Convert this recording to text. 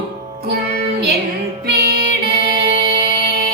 என் பீடே.